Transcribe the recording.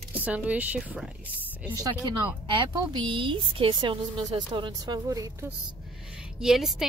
Sanduíche fries. A gente tá aqui no Applebee's, que esse é um dos meus restaurantes favoritos. E eles têm